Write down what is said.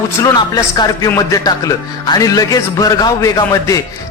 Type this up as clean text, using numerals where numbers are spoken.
उचलून आपल्या स्कॉर्पिओ मध्ये टाकलं आणि लगेच भरधाव वेगामध्ये.